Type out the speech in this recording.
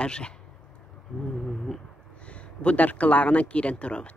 Бу Даркылааҕынан киирэн турабыт.